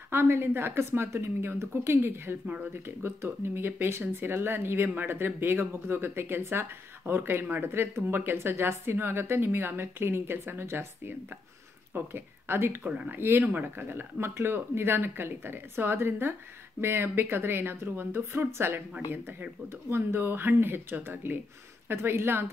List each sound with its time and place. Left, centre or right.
0.1 s a woman's voice: right
2.4 s speech: right
2.7 s a woman's voice: right
13.4 s a woman's voice: right
19.9 s a woman's voice: right